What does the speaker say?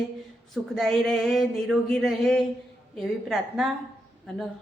સુખદાયી રહે, નિરોગી રહે એવી પ્રાર્થના અને.